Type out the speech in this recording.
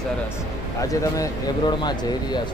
સરસ. આજે તમે એબ્રોડમાં જઈ રહ્યા છો.